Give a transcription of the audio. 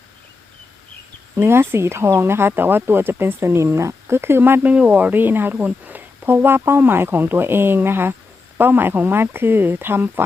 เนื้อสีทองนะคะ แต่ว่าตัวจะเป็นสนิมนะก็คือมาดไม่ worry นะคะทุกคน เพราะว่าเป้าหมายของตัวเองนะคะ เป้าหมายของมาดคือทำ